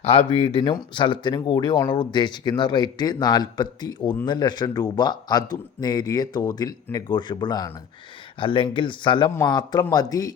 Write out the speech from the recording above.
ആ വീടിനും സ്ഥലത്തിനും കൂടി ഓണർ ഉദ്ദേശിക്കുന്ന റേറ്റ് 41 ലക്ഷം രൂപ. അതും നേരിയ തോതിൽ നെഗോഷ്യബിളാണ്. അല്ലെങ്കിൽ സ്ഥലം മാത്രം മതി.